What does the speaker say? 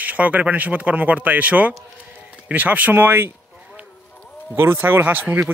সহকারী প্রাণী সম্পদ কর্মকর্তা এসো, তিনি সবসময় গরু, ছাগল, হাঁস, মুরগির।